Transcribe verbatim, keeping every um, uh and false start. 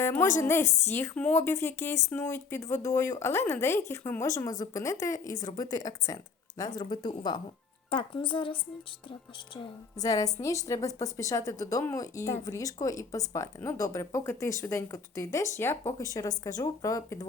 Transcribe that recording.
Може, не всіх мобів, які існують під водою, але на деяких ми можемо зупинити і зробити акцент, да, зробити увагу. Так, ну зараз ніч, треба ще. Зараз ніч, треба поспішати додому і Так. в ліжко, і поспати. Ну добре, поки ти швиденько туди йдеш, я поки що розкажу про підводний.